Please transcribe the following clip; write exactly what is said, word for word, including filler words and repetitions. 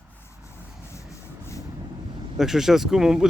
Так що зараз з кумом буде.